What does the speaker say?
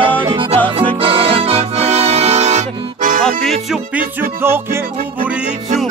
A piću, piću dok je u buriću.